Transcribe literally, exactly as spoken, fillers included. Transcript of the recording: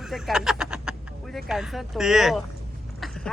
ผู้จัดการ ผู้จัดการส่วนตัว ดี